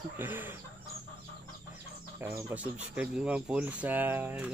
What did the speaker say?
Pa-subscribe naman po sa